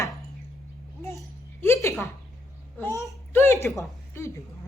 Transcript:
येते का तू? येते का तू? येते का?